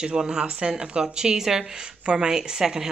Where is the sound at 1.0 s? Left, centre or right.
Right.